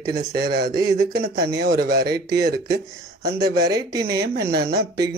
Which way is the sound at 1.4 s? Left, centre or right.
Right.